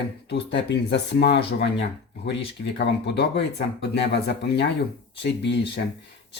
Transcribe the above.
Ту степінь засмажування горішків, яка вам подобається. Одне вас запевняю, чи більше, чи